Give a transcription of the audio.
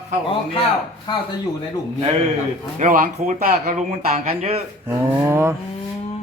เข้า อ๋อ ตรงเนี้ย ข้าวจะอยู่ในหลุมนี้ เออระหว่างคูต้ากับลุงมันต่างกันเยอะ อ๋อ